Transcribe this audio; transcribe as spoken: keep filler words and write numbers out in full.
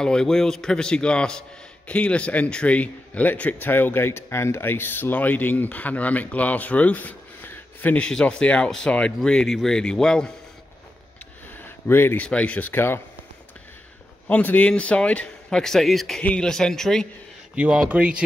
Alloy wheels, privacy glass, keyless entry, electric tailgate and a sliding panoramic glass roof. Finishes off the outside really, really well. Really spacious car. Onto the inside, like I say, it is keyless entry. You are greeted